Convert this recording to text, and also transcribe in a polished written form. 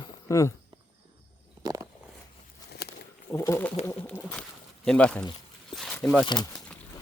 โอ้ โอ้ โอ้ โอ้ เห็นบ่ซั่นนี่ เห็นบ่ซั่น